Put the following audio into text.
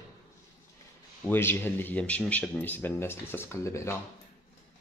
واجهه اللي هي مشمشه بالنسبة للناس اللي تتقلب على.